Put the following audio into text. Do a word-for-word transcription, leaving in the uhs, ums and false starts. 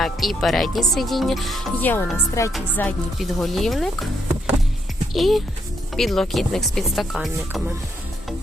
Так і переднє сидіння. Є у нас третій задній підголівник і підлокітник з підстаканниками.